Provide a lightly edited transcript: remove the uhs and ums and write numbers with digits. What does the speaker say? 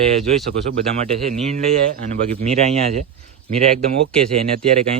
એ જોઈ શકો છો, બધા માટે છે નીણ લઈ આવે. અને બાકી મીરા અહીંયા છે. મીરા એકદમ ઓકે છે, એને અત્યારે કાંઈ.